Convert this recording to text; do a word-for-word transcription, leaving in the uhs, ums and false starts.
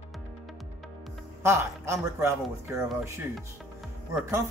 Hi, I'm Rick Ravel with Caravel Shoes. We're a comfortable